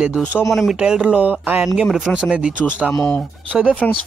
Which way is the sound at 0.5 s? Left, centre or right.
Centre.